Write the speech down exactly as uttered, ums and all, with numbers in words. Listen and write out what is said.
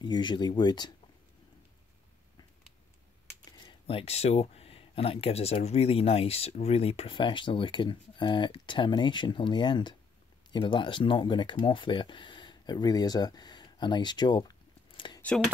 usually would, like so, and that gives us a really nice, really professional looking uh, termination on the end. You know, that's not gonna come off there. It really is a, a nice job. So we'll